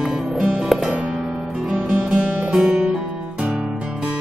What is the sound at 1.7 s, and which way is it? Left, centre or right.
Music, centre.